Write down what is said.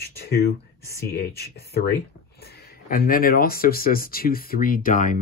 2CH3. And then it also says 2,3-di.